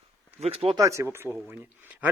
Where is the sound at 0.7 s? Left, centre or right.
Right.